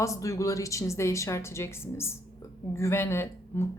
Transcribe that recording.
Bazı duyguları içinizde yeşerteceksiniz. Güvene,